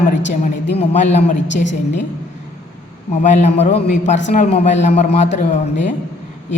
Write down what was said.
Number ఇచ్చేయమనేది mobile number ఇచ్చేసేయండి. Mobile number మీ personal mobile number మాత్రమే ఉంది.